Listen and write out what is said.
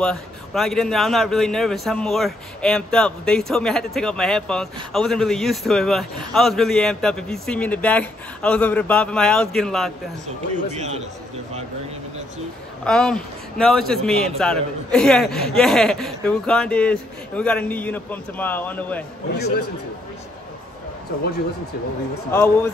But when I get in there, I'm not really nervous. I'm more amped up. They told me I had to take off my headphones. I wasn't really used to it, but I was really amped up. If you see me in the back, I was over there bopping my house, getting locked in. So, Q, be honest, is there vibranium in that suit? No, it's just me inside of it. Yeah. The Wakanda is, and we got a new uniform tomorrow on the way. What did you listen to? So what did you listen to? What were you listening to? Oh, what was